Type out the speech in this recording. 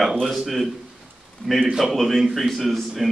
Got listed, made a couple of increases in